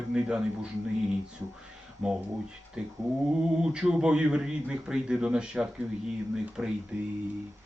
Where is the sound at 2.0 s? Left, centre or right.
Centre.